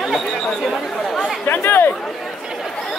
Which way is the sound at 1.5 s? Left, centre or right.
Left.